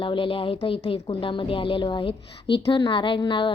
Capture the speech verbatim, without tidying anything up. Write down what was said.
लावलेले आहेत. इथं कुंडामध्ये आलेलो आहेत. इथं नारायण.